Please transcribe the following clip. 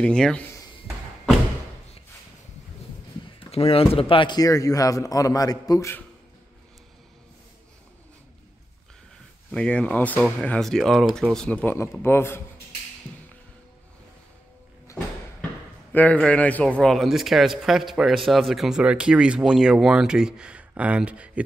Here. Coming around to the back here, you have an automatic boot. And again, also it has the auto close from the button up above. Very, very nice overall. And this car is prepped by ourselves. It comes with our Keary's 1-year warranty, and it's